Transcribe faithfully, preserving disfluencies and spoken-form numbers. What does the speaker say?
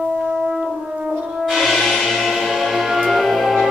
(no speech)